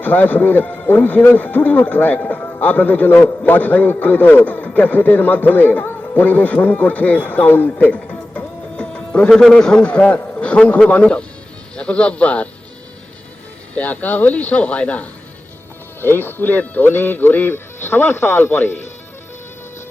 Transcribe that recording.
ছায়াছবির original studio track আপনাদের জন্য বাছাইকৃত ক্যাসেটের মাধ্যমে পরিবেশন করছে সাউন্ডটেক। প্রযোজনা সংস্থা শঙ্খ বাণী। দেখো জব্বার, টাকা হলেই সব হয় না। এই স্কুলে ধনী গরিব সবার সওয়াল পড়ে।